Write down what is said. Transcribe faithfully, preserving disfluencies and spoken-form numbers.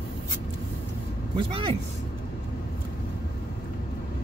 Where's mine?